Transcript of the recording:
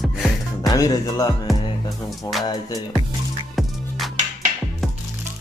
कसम दामी रहेछ ल, कसम खोडा चाहिँ।